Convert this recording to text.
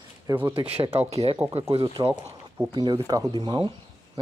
Eu vou ter que checar o que é, qualquer coisa eu troco por pneu de carro de mão.